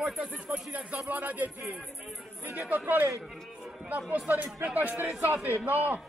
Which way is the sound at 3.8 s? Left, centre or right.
Right.